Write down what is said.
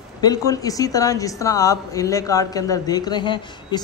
बिल्कुल इसी तरह जिस तरह आप इनले कार्ड के अंदर देख रहे हैं। इस।